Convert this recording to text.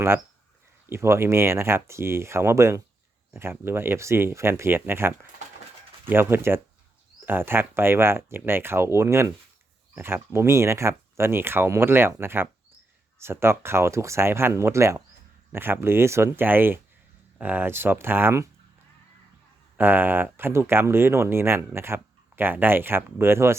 หรับ อีพ่ออีแม่นะครับ ที่เข้ามาเบิ่ง นะครับ หรือว่า FC แฟนเพจนะครับ เดี๋ยวเพิ่นจะ ทักไปว่าอยากได้ข้าวโอนเงิน นะครับ บ่มีนะครับ ตอนนี้ข้าวหมดแล้วนะครับ สต็อกข้าวทุกสายพันธุ์หมดแล้ว นะครับ หรือสนใจ สอบถาม พันธุกรรมหรือโน่นนี่นั่นนะครับ ก็ได้ครับ เบอร์โทร